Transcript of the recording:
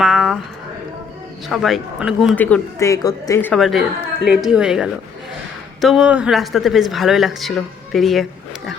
মা সবাই মানে ঘুমতি করতে করতে সবাই লেটই হয়ে গেল। তবুও রাস্তাতে বেশ ভালোই লাগছিলো বেরিয়ে।